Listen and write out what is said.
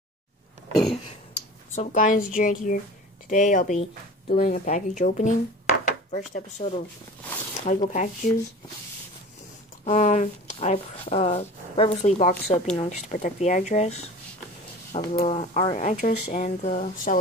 What's up guys, Jared here. Today I'll be doing a package opening. First episode of Lego packages. I purposely boxed up, you know, just to protect the address of our address and the seller.